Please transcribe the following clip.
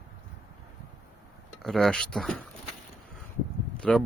Решта. Треба.